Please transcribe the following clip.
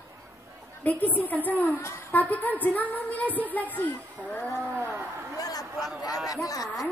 Deki sing kenceng, tapi kan jenengan mau milih sing fleksibel. Ya kan?